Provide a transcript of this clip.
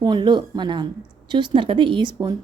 స్పూన్లు మన చూస్తున్నారు కదా, ఈ స్పూన్.